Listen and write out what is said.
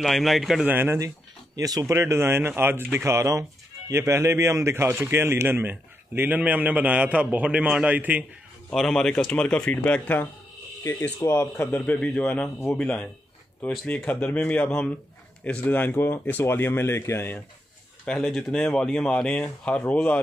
Limelight का design है जी, ये सुपर डिज़ाइन आज दिखा रहा हूँ। ये पहले भी हम दिखा चुके हैं लीलन में। लीलन में हमने बनाया था, बहुत डिमांड आई थी और हमारे कस्टमर का फीडबैक था कि इसको आप खद्दर पे भी जो है ना वो भी लाएं, तो इसलिए खद्दर में भी अब हम इस डिज़ाइन को इस वॉल्यूम में लेके आए हैं। पहले जितने वॉल्यूम आ रहे हैं हर रोज़ आ